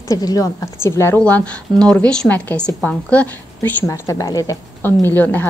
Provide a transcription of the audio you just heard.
Trilyon aktivləri olan Norveç Mərkəzi Bankı 3 mərtəbəlidir. 10 milyon.